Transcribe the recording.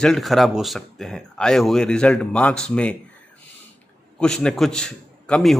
Result खराब हो सकते हैं, आए हुए रिजल्ट मार्क्स में कुछ न कुछ कमी।